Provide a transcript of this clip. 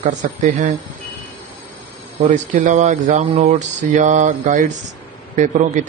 कर सकते हैं। और इसके अलावा एग्ज़ाम नोट्स या गाइड्स, पेपरों की।